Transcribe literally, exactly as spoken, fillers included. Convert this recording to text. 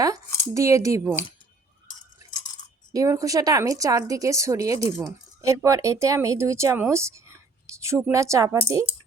দিয়ে দিব। ডিমের খোসাটা আমি চারদিকে ছড়িয়ে দিব। এরপর এতে আমি দুই চামচ শুকনা চাপাতি।